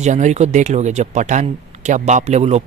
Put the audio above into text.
जनवरी को देख लोगे जब पठान क्या बाप लेवल।